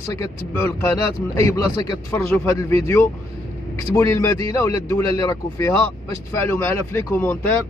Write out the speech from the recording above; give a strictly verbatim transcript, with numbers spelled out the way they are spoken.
كتبعوا القناة، من اي بلاصة كتفرجوا في هذا الفيديو. كتبوا لي المدينة ولا الدولة اللي راكم فيها باش تفاعلوا معنا في les commentaires.